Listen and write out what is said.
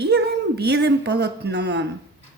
Білим-білим полотном.